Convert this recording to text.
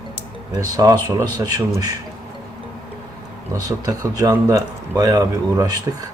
Ve sağa sola saçılmış. Nasıl takılacağını da bayağı bir uğraştık.